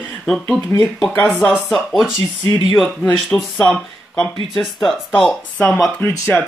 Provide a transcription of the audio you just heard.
Но тут мне показался очень серьезно, что сам компьютер стал сам отключаться.